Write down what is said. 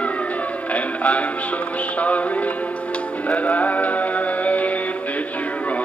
And I'm so sorry that I did you wrong.